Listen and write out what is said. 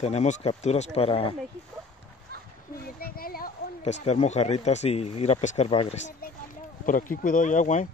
Tenemos capturas para pescar mojarritas y ir a pescar bagres. Por aquí cuidado hay agua, ¿eh?